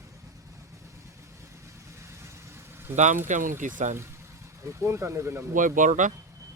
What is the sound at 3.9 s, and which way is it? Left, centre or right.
Speech, right.